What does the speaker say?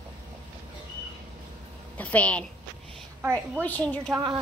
The fan. Alright, voice changer time.